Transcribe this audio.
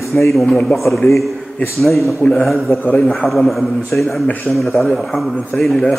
اثنين ومن البقر الايه؟ اثنين. قل أهذكرين حرم أم الأنثيين أما اشتملت عليه أرحام الأنثيين إلى.